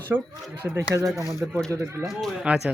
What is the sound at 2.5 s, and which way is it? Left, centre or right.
Speech, right.